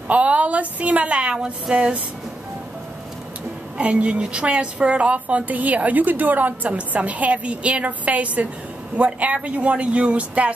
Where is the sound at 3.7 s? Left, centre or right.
Centre.